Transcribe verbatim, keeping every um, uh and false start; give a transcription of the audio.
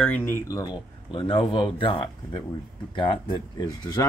Very neat little Lenovo dock that we've got that is designed.